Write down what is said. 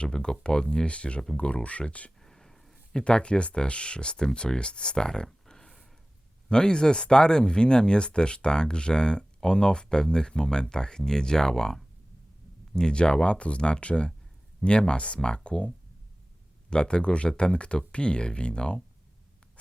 Żeby go podnieść, żeby go ruszyć. I tak jest też z tym, co jest stare. No i ze starym winem jest też tak, że ono w pewnych momentach nie działa. Nie działa, to znaczy nie ma smaku, dlatego że ten, kto pije wino,